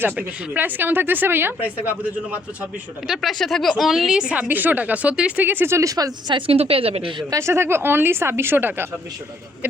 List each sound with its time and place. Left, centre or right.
0.0 s speech: right
3.2 s speech: centre
5.4 s speech: right
7.3 s speech: right